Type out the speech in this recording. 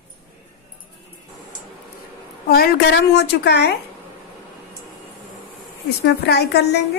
Oil गरम हो चुका है, इसमें फ्राई कर लेंगे।